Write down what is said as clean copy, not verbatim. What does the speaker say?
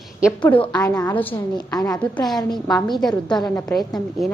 ఎప్పుడు ఆయన ఆలోచనని, ఆయన అభిప్రాయాలని మా మీద రుద్దాలన్న ప్రయత్నం.